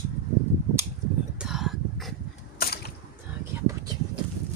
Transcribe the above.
Так. Так, я потім.